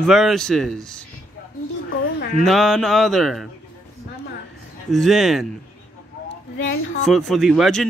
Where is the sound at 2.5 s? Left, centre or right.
Centre.